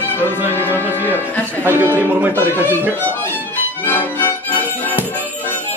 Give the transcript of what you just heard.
Hai că eu tremur mai tare ca tine.